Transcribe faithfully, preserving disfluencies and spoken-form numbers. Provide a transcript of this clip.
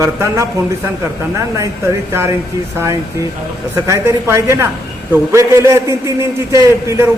करताना, फाउंडेशन करताना नाही तरी चार इंची, सहा इंची असं काहीतरी पाहिजे ना. ते उभे केले तीन तीन इंचीचे पिलर.